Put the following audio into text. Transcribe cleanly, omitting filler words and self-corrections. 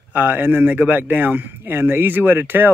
And then they go back down. And the easy way to tell